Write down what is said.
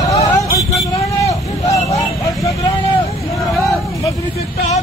Arshad Rana, Arshad Rana, Majlis.